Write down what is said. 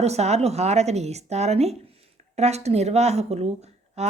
6 సార్లు హారతిని ఇస్తారని ట్రస్ట్ నిర్వాహకులు.